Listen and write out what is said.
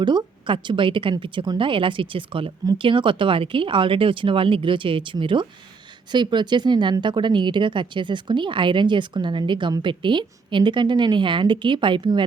ఖర్చు బయట కనిపించకుండా ఎలా స్టిచ్ చేసుకోవాలో, ముఖ్యంగా కొత్త వారికి, ఆల్రెడీ వచ్చిన వాళ్ళని ఇగ్నోర్ చేయొచ్చు మీరు. సో ఇప్పుడు వచ్చేసి నేను అంతా కూడా నీట్గా కట్ చేసేసుకుని ఐరన్ చేసుకున్నానండి గమ్ పెట్టి. ఎందుకంటే నేను హ్యాండ్కి పైపింగ్.